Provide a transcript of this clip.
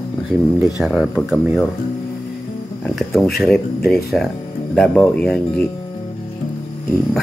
Si Inday Sara pagka-mayor. Ang katong sheriff diri sa Davao iyang gi.